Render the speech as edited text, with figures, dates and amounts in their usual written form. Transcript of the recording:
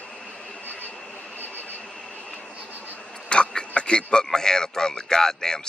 Fuck, I keep putting my hand in front of the goddamn